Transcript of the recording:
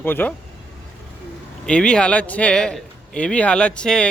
છો. એવી હાલત છે, એવી હાલત છે.